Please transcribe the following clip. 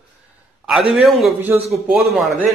அதுவே உங்க ஃபிஷஸ்க்கு போதுமானது.